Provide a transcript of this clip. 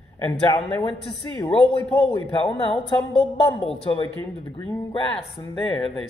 And down they went to sea, roly-poly, pell-mell, tumble-bumble, till they came to the green grass, and there they